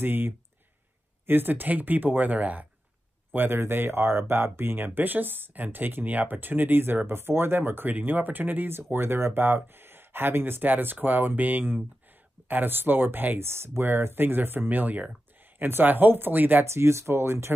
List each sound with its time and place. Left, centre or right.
0.0 s speech: right
3.3 s speech: right
13.4 s speech: right
16.6 s speech: right